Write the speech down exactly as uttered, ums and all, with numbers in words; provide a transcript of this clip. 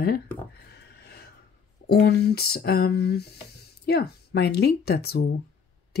Und ähm, ja, mein Link dazu,